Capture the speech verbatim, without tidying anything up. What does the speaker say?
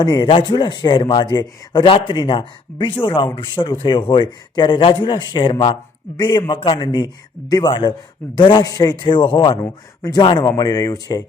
અને રાજુલા શહેરમાં આજે રાત્રિના બીજો રાઉન્ડ શરૂ થયો હોય ત્યારે રાજુલા શહેરમાં બે મકાનની દિવાલ ધરાશયી થયો હોવાનું જાણવા મળી રહ્યું છે.